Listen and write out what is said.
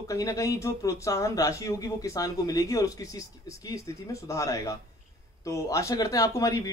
कहीं ना कहीं जो प्रोत्साहन राशि होगी वो किसान को मिलेगी और उसकी इसकी स्थिति में सुधार आएगा। तो आशा करते हैं आपको हमारी।